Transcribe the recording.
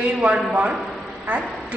3 1 1 and 2.